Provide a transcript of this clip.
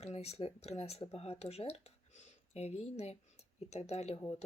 принесли багато жертв, війни і так далі.